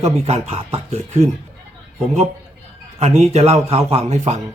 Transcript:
ก็มีการผ่าตัดเกิดขึ้น ผมก็ อันนี้จะเล่าเท้าความให้ฟัง